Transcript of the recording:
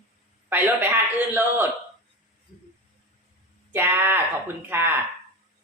ไปโลด ไปฮ้านอื่นโลด จ้า ขอบคุณค่ะ